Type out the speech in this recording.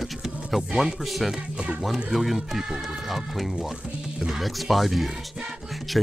Help 1% of the 1 billion people without clean water in the next 5 years.